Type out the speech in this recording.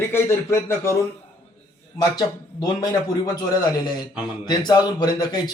काहीतरी प्रयत्न करून मागच्या 2 महिन्यापूर्वी पण चोऱ्या झालेल्या आहेत, त्यांचा अजूनपर्यंत काही.